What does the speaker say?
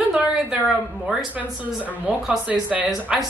Even though there are more expenses and more costs these days, I